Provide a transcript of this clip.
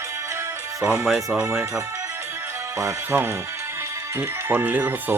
ซ้อมไว้ซ้อมไว้ครับ ฝากช่อง นิพนธ์ลิโส